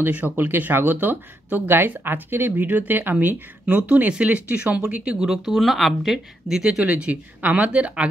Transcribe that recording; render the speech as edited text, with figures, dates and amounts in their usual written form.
সকলকে স্বাগত। তো গাইস, আজকের এই ভিডিওতে আমি নতুন এসএলএসটি সম্পর্কে একটি গুরুত্বপূর্ণ আপডেট দিতে চলেছি। আমাদের।